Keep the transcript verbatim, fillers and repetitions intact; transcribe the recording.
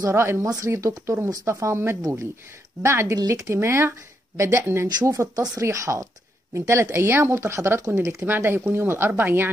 الوزراء المصري دكتور مصطفى مدبولي. بعد الاجتماع بدأنا نشوف التصريحات. من ثلاث أيام قلت لحضراتكم إن الاجتماع ده هيكون يوم الأربع، يعني.